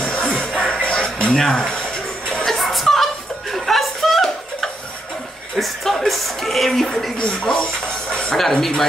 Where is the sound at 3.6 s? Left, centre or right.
Centre.